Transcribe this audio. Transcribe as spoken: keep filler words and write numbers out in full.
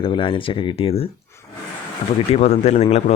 ഇതേപോലെ ആഞ്ഞിലിച്ചക്ക കിട്ടിയത്. അപ്പോൾ കിട്ടിയപ്പോൾ അതെന്തായാലും നിങ്ങളെ കൂടെ.